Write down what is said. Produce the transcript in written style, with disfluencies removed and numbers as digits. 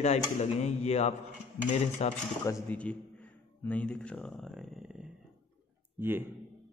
Type के लगे हैं, ये आप मेरे हिसाब से तो कस दीजिए, नहीं दिख रहा है ये।